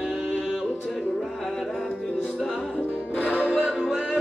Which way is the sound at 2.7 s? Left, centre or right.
Left.